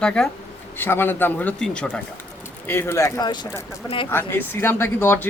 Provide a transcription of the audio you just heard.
টাকা, সাবানের দাম হলো 300 টাকা। এই হলো 1000 900 টাকা, মানে আর এই সিরামটা কিন্তু।